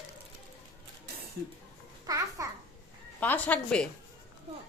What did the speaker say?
পাশ আঁকবে?